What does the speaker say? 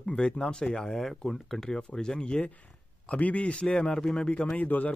Vietnam से ही आया है, country of origin. ये अभी भी इसलिए MRP में भी कम है, ये 2000।